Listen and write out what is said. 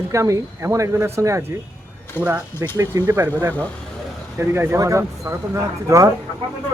আজকে আমি এমন একজনের সঙ্গে আছি, তোমরা দেখলেই চিনতে পারবে। দেখো এদিকে আছে আমার। স্বাগত জানাচ্ছি, জোহার।